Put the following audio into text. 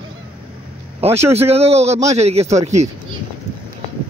Aš jau išsigandau, gal kad man čia reikės tvarkyt.